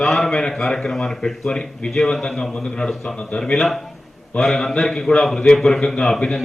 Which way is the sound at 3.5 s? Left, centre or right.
Centre.